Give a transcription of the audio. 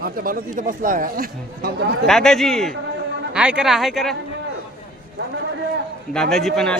आमचा माणूस तिथं बसला आहे. दादाजी, हाय करा, हाय करा. दादाजी पण आले.